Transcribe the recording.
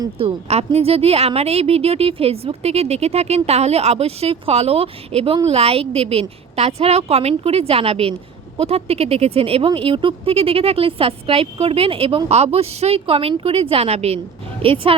কিন্তু আপনি যদি আমার এই ভিডিওটি ফেসবুক থেকে দেখে থাকেন তাহলে অবশ্যই ফলো এবং লাইক দেবেন, তাছাড়াও কমেন্ট করে জানাবেন কোথার থেকে দেখেছেন, এবং ইউটিউব থেকে দেখে থাকলে সাবস্ক্রাইব করবেন এবং অবশ্যই কমেন্ট করে জানাবেন। এছাড়া।